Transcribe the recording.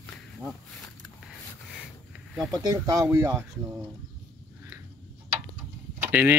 Nah. Yang penting tahu ya, no. Ini.